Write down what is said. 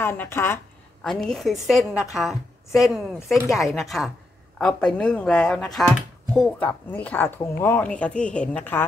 นะคะ อันนี้คือเส้นนะคะ เส้นใหญ่นะคะ เอาไปนึ่งแล้วนะคะ คู่กับนี่ค่ะถั่วงอกนี่ค่ะที่เห็นนะคะ